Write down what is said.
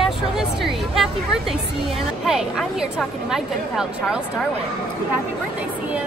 Natural history. Happy birthday, Sienna. Hey, I'm here talking to my good pal, Charles Darwin. Happy birthday, Sienna.